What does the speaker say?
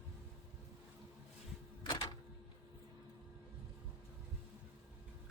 (no speech)